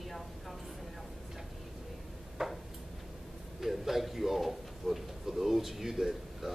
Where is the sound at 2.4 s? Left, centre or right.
Centre.